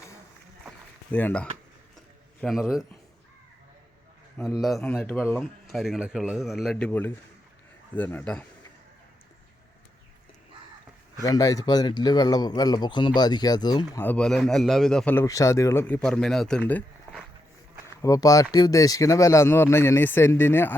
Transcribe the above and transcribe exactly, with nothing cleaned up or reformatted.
ഇത് കണ്ട കിണർ നല്ല നന്നായിട്ട് വെള്ളം കാര്യങ്ങളൊക്കെ ഉള്ളത്, നല്ല അടിപൊളി ഇത് തന്നെ കേട്ടോ. രണ്ടായിരത്തി പതിനെട്ടിൽ വെള്ള വെള്ളപ്പൊക്കമൊന്നും ബാധിക്കാത്തതും അതുപോലെ തന്നെ എല്ലാവിധ ഫലവൃക്ഷാദികളും ഈ പറമ്പിനകത്തുണ്ട്. അപ്പോൾ പാർട്ടി ഉദ്ദേശിക്കുന്ന വില എന്ന് പറഞ്ഞു കഴിഞ്ഞാൽ ഈ സെൻറ്റിന്.